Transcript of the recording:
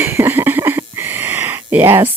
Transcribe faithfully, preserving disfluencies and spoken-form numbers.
Yes.